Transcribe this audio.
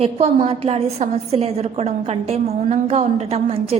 ఎక్కువ మాట్లాడి సమస్యలు ఎదుర్కోవడం కంటే మౌనంగా ఉండటం మంచిది.